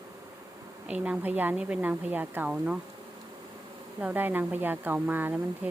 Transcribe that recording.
ไอ้นางพญานี่เป็นนางพญาเก่าเนาะ เราได้นางพญาเก่ามาแล้วมันเท